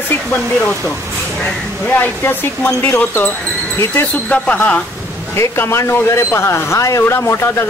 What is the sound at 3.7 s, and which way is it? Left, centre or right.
Speech, left.